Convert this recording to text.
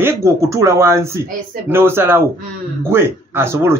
Naye gwe okutuula wansi n'osalawo, gwe asobola.